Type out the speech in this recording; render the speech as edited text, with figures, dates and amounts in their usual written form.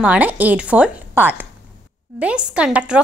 ആണ് Eight fold path. Best conductor.